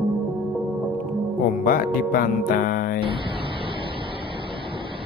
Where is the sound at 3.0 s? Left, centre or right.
Right.